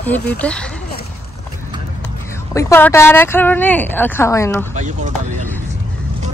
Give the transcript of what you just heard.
এই ভিউটা ওই পরোটা আর এক নেই আর খাওয়াই না।